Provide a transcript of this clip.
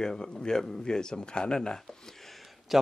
វាសំខាន់ណាស់ណា។